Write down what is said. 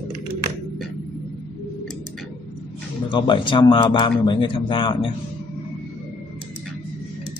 Mới có 730 mấy người tham gia bạn nhé.